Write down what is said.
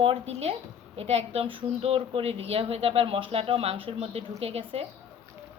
পর দিলে এটা একদম সুন্দর করে ইয়া হয়ে যাবে, আর মশলাটাও মাংসের মধ্যে ঢুকে গেছে।